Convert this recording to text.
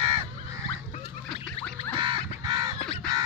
(no speech)